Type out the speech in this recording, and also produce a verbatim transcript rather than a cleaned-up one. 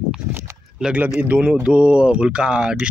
लगभग ये दोनों दो हुल्का।